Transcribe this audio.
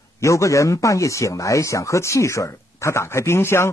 有个人半夜醒来想喝汽水，他打开冰箱。